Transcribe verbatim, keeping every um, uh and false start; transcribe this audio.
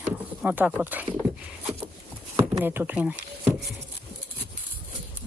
Отак от. Де тут він?